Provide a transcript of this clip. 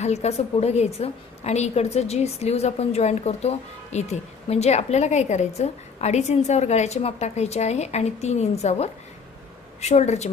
हलकासं पुढं घ्यायचं आणि इकडचं जी स्लीव्ज आपण जॉईंट करतो इथे, म्हणजे आपल्याला काय करायचं, 2.5 इंचावर गळ्याचे माप टाकायचे आहे आणि 3 इंचावर शोल्डरचे.